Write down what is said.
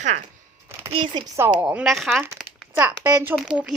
ค่ะ E12 นะคะ จะเป็นชมพู